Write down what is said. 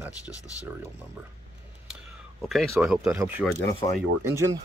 That's just the serial number. Okay, so I hope that helps you identify your engine.